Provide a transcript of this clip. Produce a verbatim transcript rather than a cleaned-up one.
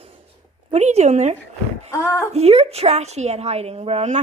What are you doing there? Uh, You're trashy at hiding, bro. I'm not.